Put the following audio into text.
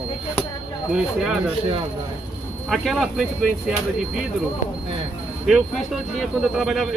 No Enseada? Enseada. Aquela frente do Enseada de vidro, É. eu fiz todinha quando eu trabalhava.